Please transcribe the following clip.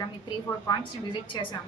ఈ 3-4 పాయింట్స్ని విజిట్ చేశాము.